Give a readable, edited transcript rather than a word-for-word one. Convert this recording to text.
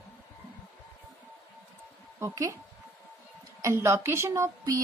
Okay, and location of P.